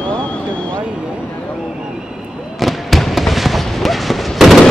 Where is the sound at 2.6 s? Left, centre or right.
Centre.